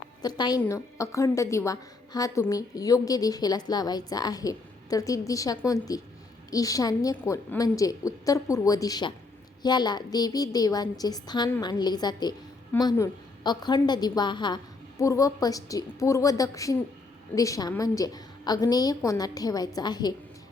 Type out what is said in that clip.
तर ताईंनो, अखंड दिवा हा तुम्ही योग्य दिशेलाच लावायचा आहे. तर ती दिशा कोणती? ईशान्य कोन म्हणजे उत्तर पूर्व दिशा. ह्याला देवी देवांचे स्थान मानले जाते. म्हणून अखंड दिवा हा पूर्व पश्चिम, पूर्व दक्षिण दिशा म्हणजे आग्नेय कोनात ठेवायचा आहे.